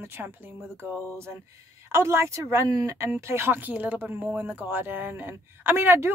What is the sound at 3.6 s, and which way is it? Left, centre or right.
Speech, right.